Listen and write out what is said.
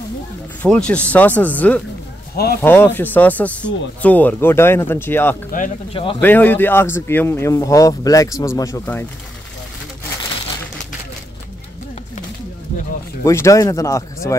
فُل چھِ ساسَس زٕ، ہاف چھِ ساسَس ژور، گوٚو 250 چھِ یہِ اَکھ۔ 250 چھِ اَکھ۔ بیٚیہِ ہٲیِو تُہۍ اَکھ زٕ یِم ہاف بلیکَس منٛز ما چھُو کانٛہہ۔ گوٚو یہِ چھِ 250 اَکھ سویٹر۔